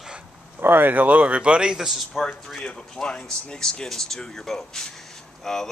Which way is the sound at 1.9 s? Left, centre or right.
Centre.